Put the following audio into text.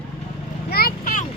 ન થાય.